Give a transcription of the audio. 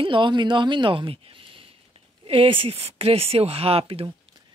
Enorme, enorme, enorme. Esse cresceu rápido.